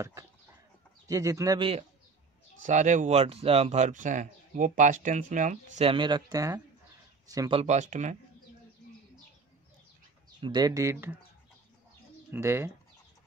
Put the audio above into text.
ये जितने भी सारे वर्ड्स, वर्ब्स हैं, वो पास्ट टेंस में हम सेम ही रखते हैं सिंपल पास्ट में। They did, they।